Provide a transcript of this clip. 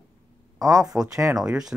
Awful channel. You're